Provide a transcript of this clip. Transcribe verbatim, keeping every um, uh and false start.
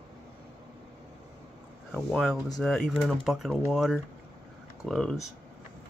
How wild is that? Even in a bucket of water, glows.